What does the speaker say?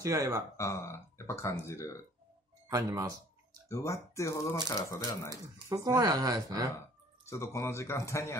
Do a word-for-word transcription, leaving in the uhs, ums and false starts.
違いは。ああ、やっぱ感じる。感じます。うわっていうほどの辛さではない。そこまではないですね。ちょっとこの時間帯には。